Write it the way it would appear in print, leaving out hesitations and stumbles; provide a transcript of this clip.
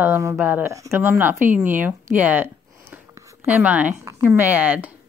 Tell them about it, because I'm not feeding you yet. Am I? You're mad.